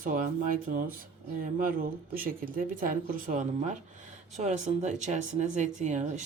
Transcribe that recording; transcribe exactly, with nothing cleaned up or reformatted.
Soğan, maydanoz, e, marul, bu şekilde bir tane kuru soğanım var. Sonrasında içerisine zeytinyağı,